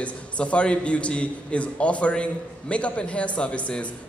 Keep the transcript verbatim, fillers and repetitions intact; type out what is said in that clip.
Safari Beauty is offering makeup and hair services.